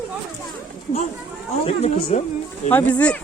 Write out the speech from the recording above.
Çekme kızım. Ay bizi.